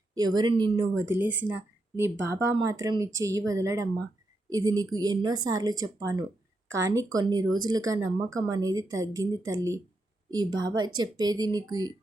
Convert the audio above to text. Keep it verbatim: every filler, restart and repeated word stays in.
ఎవరు నిన్ను వదిలేసినా నీ బాబా మాత్రం నీ చెయ్యి వదలడమ్మా. ఇది నీకు ఎన్నోసార్లు చెప్పాను, కానీ కొన్ని రోజులుగా నమ్మకం అనేది తగ్గింది తల్లి. ఈ బాబా చెప్పేది నీకు.